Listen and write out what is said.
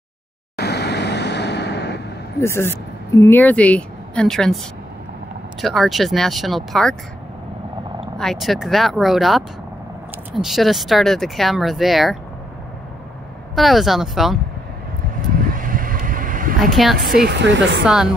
This is near the entrance to Arches National Park. I took that road up and should have started the camera there, but I was on the phone. I can't see through the sun.